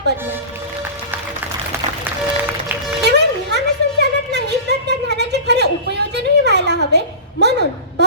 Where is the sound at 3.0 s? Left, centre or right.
Right.